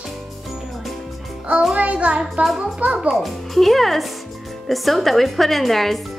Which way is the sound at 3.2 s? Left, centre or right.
Centre.